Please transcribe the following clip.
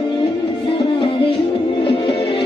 सवार लूं।